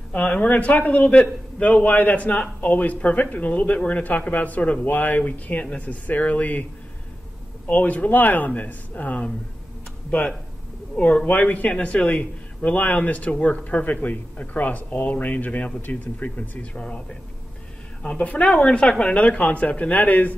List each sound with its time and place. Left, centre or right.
0.1 s a man's voice: left
7.7 s speech: left
11.0 s a man's voice: left
16.7 s a man's voice: centre
18.1 s a man's voice: left